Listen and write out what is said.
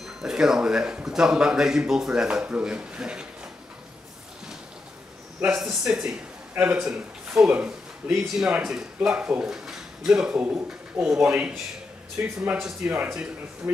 Let's get on with it. We could talk about Raging Bull forever. Brilliant. Next. Leicester City, Everton, Fulham, Leeds United, Blackpool, Liverpool, all one each, 2 from Manchester United and 3.